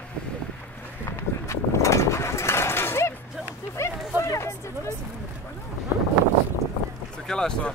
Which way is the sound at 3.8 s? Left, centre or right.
Left.